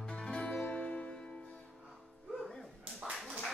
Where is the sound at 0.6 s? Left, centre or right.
Left.